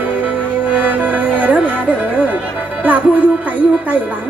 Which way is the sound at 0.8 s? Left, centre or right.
Right.